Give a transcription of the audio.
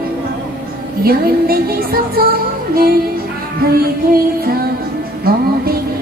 讓你心中暖，去驅走我的。